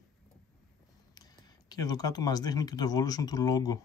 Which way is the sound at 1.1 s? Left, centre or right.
Centre.